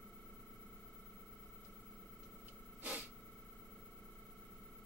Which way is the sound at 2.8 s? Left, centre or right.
Right.